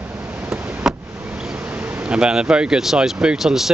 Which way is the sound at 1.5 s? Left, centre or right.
Centre.